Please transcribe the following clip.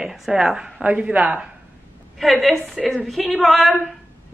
So yeah, I'll give you that. Okay, this is a bikini bottom.